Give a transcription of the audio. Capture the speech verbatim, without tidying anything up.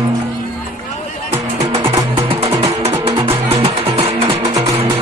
(no speech)